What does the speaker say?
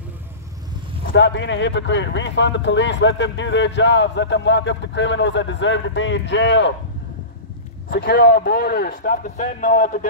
Stop being a hypocrite. Refund the police. Let them do their jobs. Let them lock up the criminals that deserve to be in jail. Secure our borders. Stop the fentanyl epidemic.